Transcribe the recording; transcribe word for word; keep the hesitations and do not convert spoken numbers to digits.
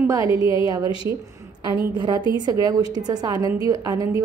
आलेली आहे यावर्षी आणि घरातही सगळ्या गोष्टीचं असं आनंदी आनंदी.